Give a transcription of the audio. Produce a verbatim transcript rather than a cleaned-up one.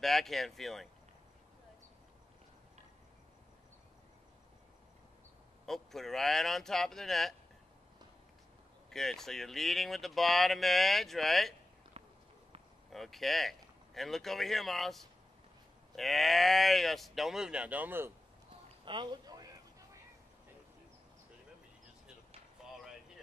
Backhand feeling. Oh, put it right on top of the net. Good. So you're leading with the bottom edge, right? Okay. And look over here, Miles. There you go. Don't move now. Don't move. Oh, look over here. Look over here. Because remember, you just hit a ball right here.